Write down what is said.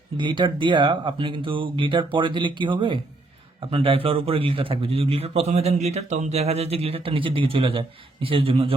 Glitter দিয়া আপনি কিন্তু গ্লিটার পরে দিলে কি হবে, আপনার ড্রাই ফ্লাওয়ার উপরে গ্লিটার থাকবে। যদি গ্লিটার প্রথমে দেন গ্লিটার, তখন দেখা যায় যে গ্লিটারটা নিচের দিকে চলে যায়, নিচে।